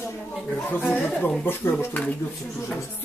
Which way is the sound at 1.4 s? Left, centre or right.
Left.